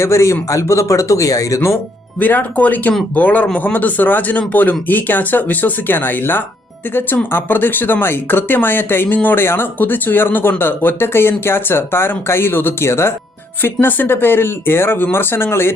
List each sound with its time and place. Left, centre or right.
0.0 s speech: left
2.1 s a man's voice: left
13.8 s a man's voice: left